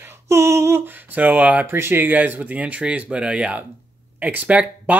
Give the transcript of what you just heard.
So I appreciate you guys with the entries, but yeah, expect.